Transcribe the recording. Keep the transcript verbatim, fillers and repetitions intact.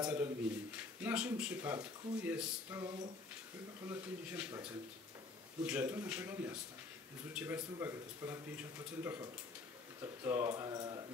Do gminy. W naszym przypadku jest to chyba ponad pięćdziesiąt procent budżetu naszego miasta. Więc zwróćcie Państwo uwagę, to jest ponad pięćdziesiąt procent dochodu. Тобто.